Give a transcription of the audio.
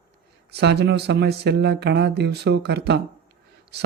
સાંજનો સમય છેલ્લા ઘણા દિવસો કરતાં.